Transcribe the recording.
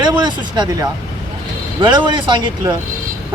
वेळोवेळी सूचना दिल्या, वेळोवेळी सांगितलं.